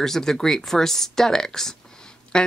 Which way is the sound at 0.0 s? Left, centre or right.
Centre.